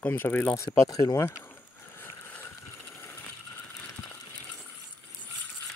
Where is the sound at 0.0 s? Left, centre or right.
Left.